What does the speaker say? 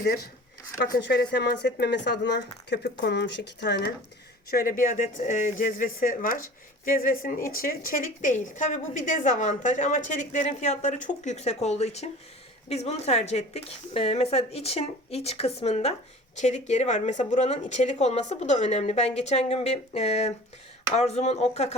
Bakın şöyle temas etmemesi adına köpük konulmuş iki tane. Şöyle bir adet cezvesi var. Cezvesinin içi çelik değil. Tabi bu bir dezavantaj ama çeliklerin fiyatları çok yüksek olduğu için biz bunu tercih ettik. Mesela iç kısmında çelik yeri var. Mesela buranın çelik olması, bu da önemli. Ben geçen gün bir Arzum'un Okka.